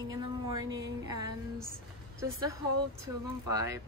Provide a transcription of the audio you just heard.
In the morning and just the whole Tulum vibe.